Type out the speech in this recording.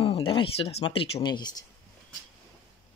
Давай сюда, смотри, что у меня есть.